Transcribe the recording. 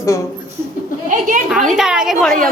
আমি তার আগে ঘরে যাব।